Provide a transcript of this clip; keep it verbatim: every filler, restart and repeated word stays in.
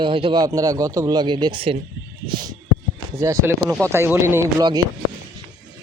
হয়তোবা আপনারা গত ব্লগে দেখছেন যে আসলে কোনো কথাই বলিনি ব্লগে।